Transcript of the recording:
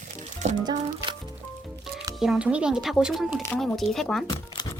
먼저 이런 종이 비행기 타고 슝슝콩 특성 메모지 3권.